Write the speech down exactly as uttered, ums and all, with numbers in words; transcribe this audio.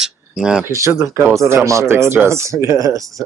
Yeah. He should have come to Russia. Post-traumatic stress. Yes.